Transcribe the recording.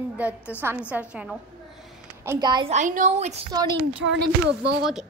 The Simon Says channel. And guys, I know it's starting to turn into a vlog.